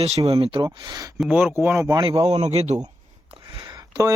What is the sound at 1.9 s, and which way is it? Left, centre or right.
Speech, right.